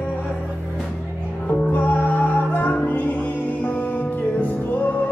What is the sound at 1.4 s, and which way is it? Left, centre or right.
Music, left.